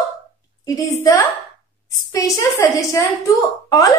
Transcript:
It is the special suggestion to all.